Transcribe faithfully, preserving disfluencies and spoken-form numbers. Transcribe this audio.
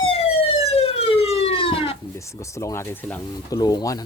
Gusto lang natin silang tulungan.